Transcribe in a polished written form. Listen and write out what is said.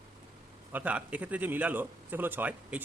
অর্থাৎ এক্ষেত্রে যে মিলালো সে হলো 6। এই।